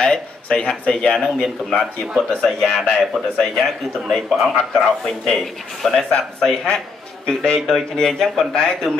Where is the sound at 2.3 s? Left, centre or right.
Centre.